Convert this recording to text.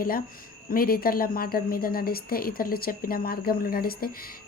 మీరు ఇతరుల మాట మీద నడిస్తే, ఇతరులు చెప్పిన మార్గంలో నడిస్తే.